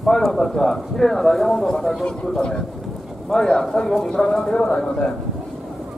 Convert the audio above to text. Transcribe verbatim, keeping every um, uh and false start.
パイロットたちは、綺麗なダイヤモンドの形を作るため、前や左右を見比べなければなりません。